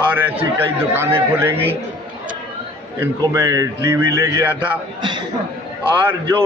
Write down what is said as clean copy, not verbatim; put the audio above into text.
और ऐसी कई दुकानें खुलेंगी। इनको मैं इटली भी ले गया था और जो।